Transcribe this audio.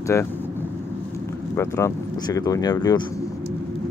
Bertrand bu şekilde oynayabiliyor.